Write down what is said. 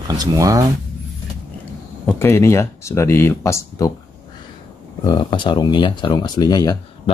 Semua. Oke, ini ya sudah dilepas untuk sarungnya ya, sarung aslinya ya.